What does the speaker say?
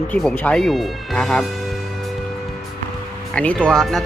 ที่ผมใช้อยู่นะครับ อันนี้ตัวหน้า